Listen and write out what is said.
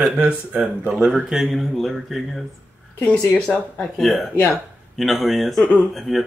Fitness and the Liver King. You know who the Liver King is? Can you see yourself? I can. Yeah. Yeah. You know who he is? Mm-mm. Have you?